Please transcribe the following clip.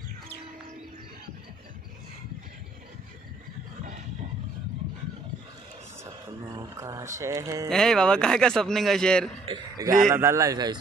सपनों का शहर. ए बाबा, काय का सपने का शहर? गाना झाला.